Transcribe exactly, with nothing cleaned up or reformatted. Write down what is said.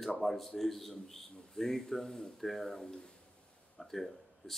Trabalhos desde os anos noventa até, o, até.